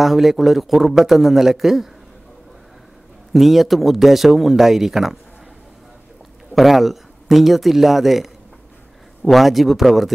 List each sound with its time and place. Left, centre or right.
0.0 s a man's voice: centre
3.3 s a man's voice: centre
6.5 s a man's voice: centre